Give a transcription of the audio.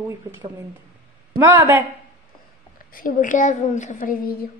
Lui praticamente. Ma vabbè. Sì, perché l'altro non sa fare video.